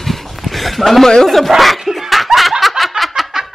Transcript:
Mama, it was a prank.